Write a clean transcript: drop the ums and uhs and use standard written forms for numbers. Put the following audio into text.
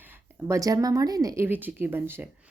બજારમાં મળે ને એવી ચીક્કી બનશે.